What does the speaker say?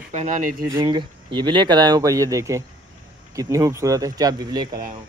पहनानी थी रिंग, ये भी लेकर आया हूँ, पर ये देखें कितनी खूबसूरत है, चाबी भी लेकर आया हूँ।